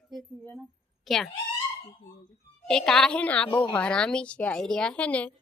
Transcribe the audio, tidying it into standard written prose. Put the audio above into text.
ક્યાં એક આ હે ને, આ બહુ હરામી છે. આ એરિયા હે ને.